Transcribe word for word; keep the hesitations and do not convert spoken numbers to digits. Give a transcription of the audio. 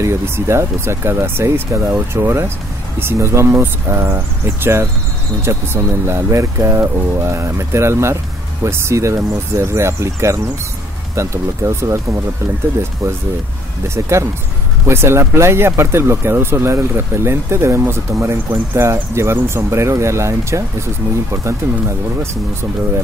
Periodicidad, o sea, cada seis, cada ocho horas. Y si nos vamos a echar un chapuzón en la alberca o a meter al mar, pues sí debemos de reaplicarnos tanto bloqueador solar como repelente después de, de secarnos. Pues a la playa, aparte del bloqueador solar, el repelente, debemos de tomar en cuenta llevar un sombrero de ala ancha, eso es muy importante, no una gorra, sino un sombrero de